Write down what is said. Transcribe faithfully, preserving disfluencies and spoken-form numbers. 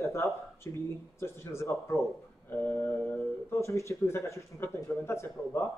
Etap, czyli coś, co się nazywa probe. E, To oczywiście tu jest jakaś już konkretna implementacja probe'a.